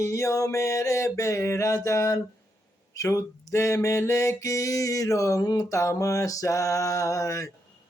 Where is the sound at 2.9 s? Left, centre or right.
Left.